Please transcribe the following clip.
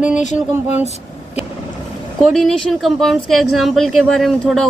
Coordination compounds के example के बारे में थोड़ा।